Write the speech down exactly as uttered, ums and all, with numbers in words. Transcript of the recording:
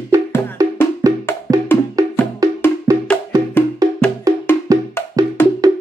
(no speech)